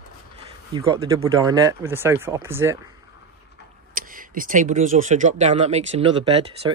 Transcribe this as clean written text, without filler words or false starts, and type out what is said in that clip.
You've got the double dinette with a sofa opposite. This table does also drop down, that makes another bed, so